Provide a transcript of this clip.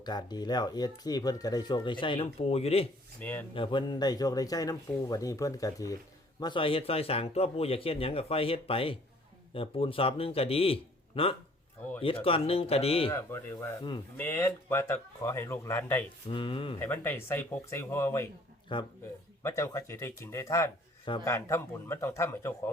กาสดีแล้ว FC เพิ่นก็ได้โชคได้ชัยนำปู่อยู่ดิ แม่น เออเพิ่นได้โชคได้ชัยนำปู่บัดนี้เพิ่นก็สิมาซอยเฮ็ดซอยสร้างตัวปู่อยากเฮ็ดหยังก็ค่อยเฮ็ดไปเออปูนสอบหนึงก็ดี เนาะ โอ้ย อิฐก้อนหนึ่งก็ดี บ่ได้ว่า อืม แม่นว่าแต่ขอให้ลูกหลานได้ อืม ให้มันได้ใส่พกใส่หัวไว้ ครับ เออมันเจ้าเขาจะได้กินได้ท่าน ครับ การทำบุญมันต้องทำให้เจ้าของ